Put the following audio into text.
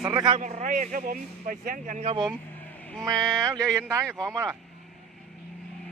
สารคามกับร้อยเอ็ดครับผมไปแข่งกันครับผมแหมเหลียวเห็นทางเจ้าของมาล่ะ